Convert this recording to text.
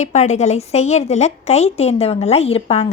வேலைப்பாடுகளை செய்யறதுல கை தேர்ந்தவங்களா இருப்பாங்க.